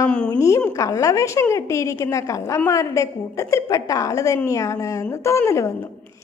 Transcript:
മുനിയും കള്ളവേഷം കെട്ടിയിരിക്കുന്ന കള്ളന്മാരുടെ കൂട്ടത്തിൽപ്പെട്ട ആള് തന്നെയാണ് എന്ന് തോന്നൽ വന്നു.